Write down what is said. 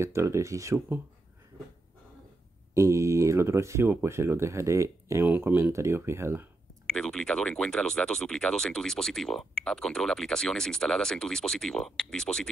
Director de Shizuku. Y el otro archivo pues se lo dejaré en un comentario fijado. De duplicador encuentra los datos duplicados en tu dispositivo. App control aplicaciones instaladas en tu dispositivo. Dispositivo.